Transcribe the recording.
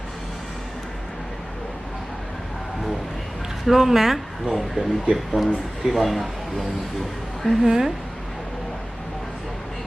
โล่ง โล่งไหม โล่งแต่มันเจ็บตรงที่วางลงเมื่อกี้ อือฮึ